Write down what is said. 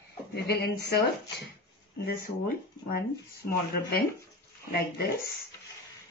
We will insert this hole one small ribbon like this.